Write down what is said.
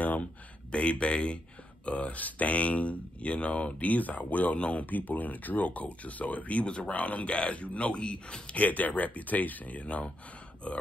Bebe, Stain, you know, these are well-known people in the drill culture. So if he was around them guys, you know he had that reputation, you know.